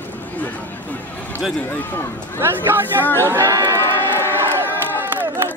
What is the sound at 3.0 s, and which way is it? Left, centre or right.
Speech, left.